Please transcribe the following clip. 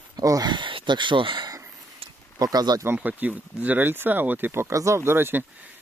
Ой, так що показати вам хотів джерельце, от і показав. До речі,